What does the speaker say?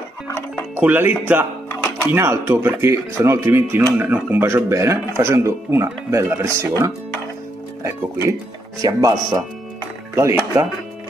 Con l'aletta in alto, perché sennò altrimenti non combacia bene, facendo una bella pressione, ecco qui, si abbassa l'aletta.